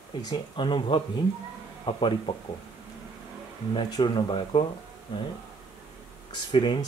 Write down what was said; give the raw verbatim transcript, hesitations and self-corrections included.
एकछिन अनुभवहीन, अपरिपक्व, म्याच्योर नभएको है, एक्सपिरियन्स।